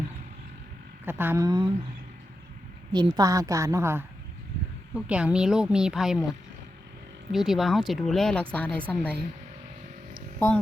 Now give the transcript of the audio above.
ก็ตาม ดินฟ้าอากาศเนาะค่ะ ทุกอย่างมีโรคมีภัยหมด อยู่ที่ว่าเราจะดูแลรักษาได้ส่ำใด ป้อง